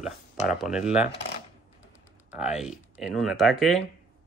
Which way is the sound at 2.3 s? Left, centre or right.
Centre.